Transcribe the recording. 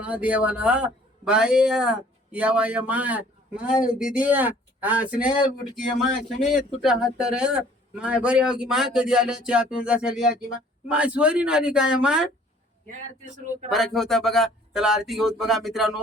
देवाला बाई यावा या माय माय दिदी हा स्नेह उठकी माय सुमित कुठं हात रे माय बरी हो की माय कधी आल्या चहा पिऊन जाशाल या की माय माय सोयरीन आली काय माय? बरं होता बघा, त्याला आरती घेऊत बघा मित्रांनो.